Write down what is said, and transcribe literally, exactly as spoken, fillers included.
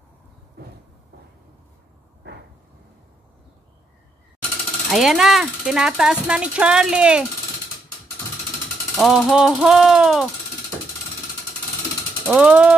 Ayan na, tinataas na ni Charlie. Oh ho ho. Oh.